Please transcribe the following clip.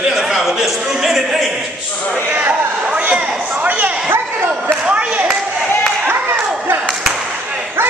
Identify with this through many dangers. Oh, yes. Oh, yes. Break it on down. Oh, yes. Break it on down.